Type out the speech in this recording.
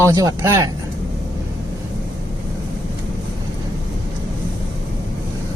องจังหวัดแพร่